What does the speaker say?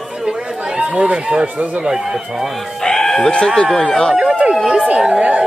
It's more than a torch. Those are like batons. It looks like they're going up. I wonder what they're using, really.